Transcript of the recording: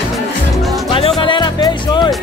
Valeu, galera. Beijo!